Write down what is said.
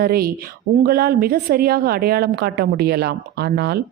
உங்களால் மிக சரியாக அடையாளம் காட்ட முடியலாம். ஆனால்.